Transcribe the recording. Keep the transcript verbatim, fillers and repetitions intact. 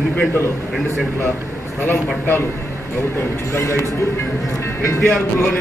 పెంటలో రెండు సెంట్ల స్థలం పట్టాలు ప్రభుత్వం ఉచితంగా ఇస్తూ ఎన్టీఆర్ గృహ.